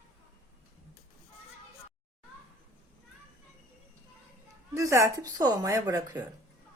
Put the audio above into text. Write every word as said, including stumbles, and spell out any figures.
Düzeltip soğumaya bırakıyorum.